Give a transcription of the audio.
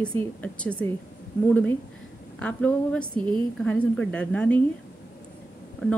किसी अच्छे से मूड में। आप लोगों को बस यही कहानी सुनकर डरना नहीं है। और।